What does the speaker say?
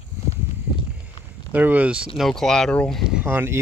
There was no collateral on